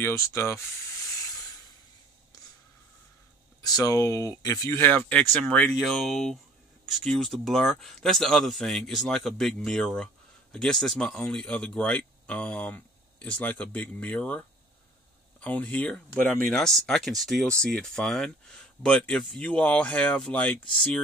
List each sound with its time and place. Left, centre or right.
0.0 s speech: left
3.6 s speech: left
4.6 s speech: left
5.9 s speech: centre
15.4 s speech: centre
16.4 s speech: centre